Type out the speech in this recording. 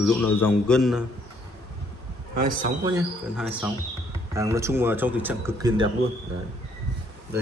Sử dụng là dòng gân hai sóng quá nhé, gân hai sóng. Hàng nói chung là trong tình trạng cực kỳ đẹp luôn. Đấy. Đây.